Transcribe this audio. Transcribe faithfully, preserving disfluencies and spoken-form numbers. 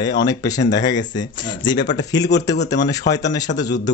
অনেক পেশেন্ট দেখা গেছে যে ব্যাপারটা ফিল করতে করতে মানে শয়তানের সাথে যুদ্ধ।